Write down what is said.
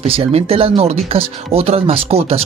Especialmente las nórdicas, otras mascotas.